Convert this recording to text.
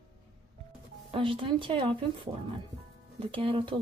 Vazhdojmë t'ia japim formën, duke e rrotulluar.